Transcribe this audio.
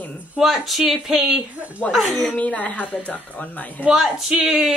What you pee? What do you mean I have a duck on my head? What you?